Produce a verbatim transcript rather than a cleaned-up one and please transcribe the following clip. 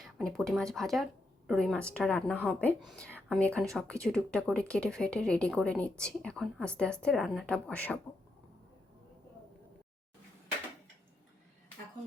মানে পুঁটি মাছ ভাজা, রুই মাছটা রান্না হবে। আমি এখানে সব কিছু টুকটাক করে কেটে ফেটে রেডি করে নিচ্ছি। এখন আস্তে আস্তে রান্নাটা বসাবো। এখন।